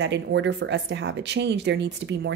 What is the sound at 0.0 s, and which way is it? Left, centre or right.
Speech, right.